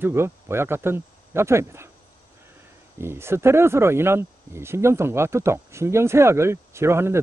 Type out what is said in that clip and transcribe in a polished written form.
그 보약 같은 약초입니다. 이 스트레스로 인한 이 신경통과 두통, 신경쇠약을 치료하는 데